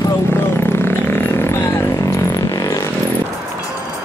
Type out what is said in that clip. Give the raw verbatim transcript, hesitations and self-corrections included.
Bro, bro.